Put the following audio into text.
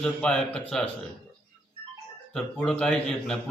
जर पाया कच्चा असेल तर पुढं काहीच येत नाही.